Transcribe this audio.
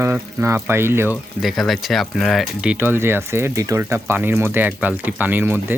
না পাইলেও দেখা যাচ্ছে আপনারা ডিটল যে আছে, ডিটলটা পানির মধ্যে, এক বালতি পানির মধ্যে।